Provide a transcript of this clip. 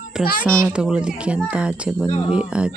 ಪ್ರಸಾದ ತಗೊಳ್ಳೋದಕ್ಕೆ ಅಂತ ಆಚೆ ಬಂದ್ವಿ.